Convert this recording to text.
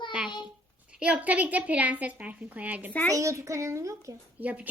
Berfin. Yok, tabii ki de Prenses Berfin koyardım. Senin YouTube kanalın yok ya. Yapacağım.